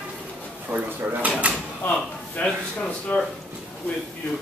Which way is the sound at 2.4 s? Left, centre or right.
Centre.